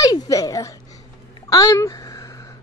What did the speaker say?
Hi there. I'm.